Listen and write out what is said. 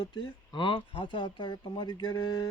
હતી. હા. હાચા હતા કે તમારી ઘેરે.